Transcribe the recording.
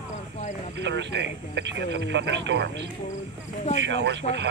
Thursday, a chance of thunderstorms. Showers with high.